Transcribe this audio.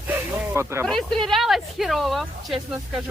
Треба. Пристрілялась херово, чесно скажу.